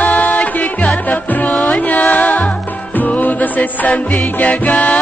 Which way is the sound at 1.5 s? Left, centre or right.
Left.